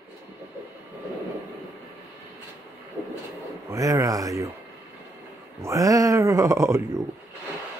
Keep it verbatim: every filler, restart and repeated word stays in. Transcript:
Where are you? Where are you?